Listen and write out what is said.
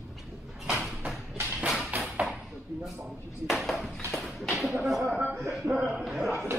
就變咗喪豬。